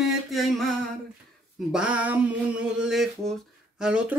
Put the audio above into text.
Aymar, vámonos lejos al otro.